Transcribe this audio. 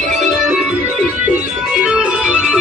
(no speech)